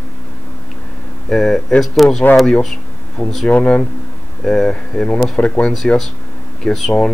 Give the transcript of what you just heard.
Estos radios funcionan en unas frecuencias que son